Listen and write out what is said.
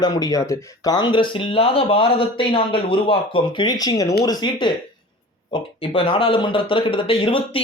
முடியாது. காங்கிரஸ் இல்லாத பாரதத்தை நாங்கள் உருவாக்குவோம். கிழிச்சிங்க 100 சீட்டு. ஓகே, இப்ப நாடாளுமன்றத்தில் கிட்டத்தட்ட 20.